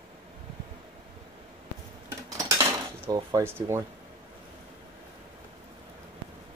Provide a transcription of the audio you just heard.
She's a little feisty one.